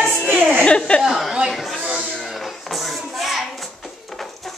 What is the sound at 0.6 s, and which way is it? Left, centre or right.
Speech, left.